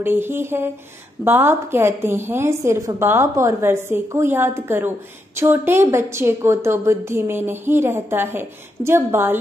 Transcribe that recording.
ही है। बाप कहते हैं सिर्फ बाप और वर्से को याद करो। छोटे बच्चे को तो बुद्धि में नहीं रहता है। जब बाल।